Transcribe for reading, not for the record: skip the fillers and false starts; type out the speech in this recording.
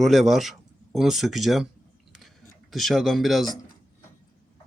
Röle var. Onu sökeceğim. Dışarıdan biraz.